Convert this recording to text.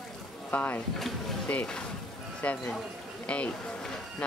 5, 6, 7, 8,